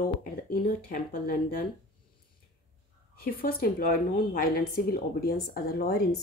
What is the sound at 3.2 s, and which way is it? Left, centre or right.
A woman's voice, left.